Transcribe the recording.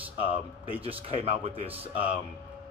They just came out with this.